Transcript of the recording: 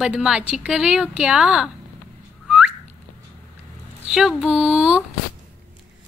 बदमाशी कर रही हो क्या शुभू?